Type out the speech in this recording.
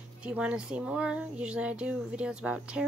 If you want to see more, usually I do videos about tarot.